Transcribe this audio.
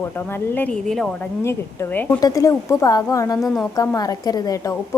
കേട്ടോ. നല്ല രീതിയിൽ ഉടഞ്ഞ് കിട്ടുവേ. കൂട്ടത്തിൽ ഉപ്പ് പാകമാണെന്ന് നോക്കാൻ മറക്കരുത് കേട്ടോ. ഉപ്പ്.